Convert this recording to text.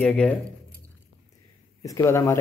दिया गया है। इसके बाद हमारा।